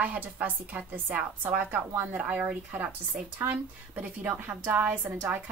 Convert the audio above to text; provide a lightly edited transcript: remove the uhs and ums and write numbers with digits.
I had to fussy cut this out. So I've got one that I already cut out to save time, but if you don't have dies and a die